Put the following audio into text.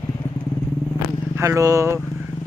Hello.